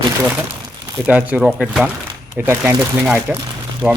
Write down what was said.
দেখতে পাচ্ছেন এটা হচ্ছে রকেট গান, এটা candy feeling item. তো আমি